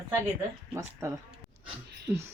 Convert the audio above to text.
ಮಸ್ತ್ ಅದ.